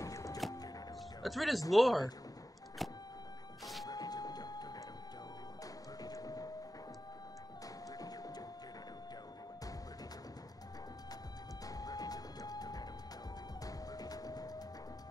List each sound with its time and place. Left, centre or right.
0.0 s music: left
1.2 s speech: centre
2.8 s vehicle: centre
3.8 s a sound: left
6.0 s vehicle: left
8.0 s printer: left
11.6 s music: left